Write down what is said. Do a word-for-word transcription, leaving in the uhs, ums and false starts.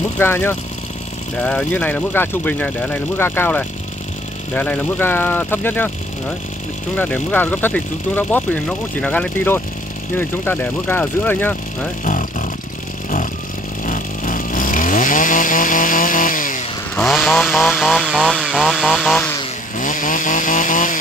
Mức ga nhá. Để như này là mức ga trung bình này, để này là mức ga cao này, để này là mức ga thấp nhất nhá. Đấy. Chúng ta để mức ga gấp thấp thì chúng, chúng ta bóp thì nó cũng chỉ là ga ti thôi. Nhưng mà chúng ta để mức ga ở giữa này nhá. Đấy.